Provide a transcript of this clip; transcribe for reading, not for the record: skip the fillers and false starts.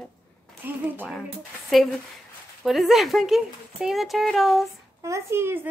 Save the Wow. Save the, what is that, Monkey? Save the turtles. Unless you use